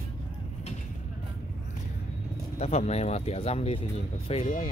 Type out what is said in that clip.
Tác phẩm này mà tỉa răm đi thì nhìn còn phê nữa anh.